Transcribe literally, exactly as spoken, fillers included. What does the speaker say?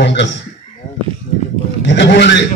കോൺഗ്രസ് ഇതുപോലെ.